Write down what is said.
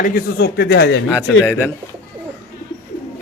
খালি কিছু চোখকে দেখা যায় আমি। আচ্ছা, দেয় দেন।